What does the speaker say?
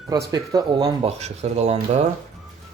Prospektdə olan baxışı Xırdalanda.